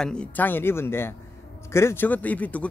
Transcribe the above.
장애를 입은데, 그래도 저것도 잎이 두껍.